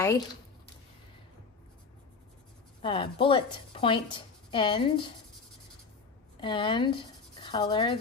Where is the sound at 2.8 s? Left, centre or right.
Centre.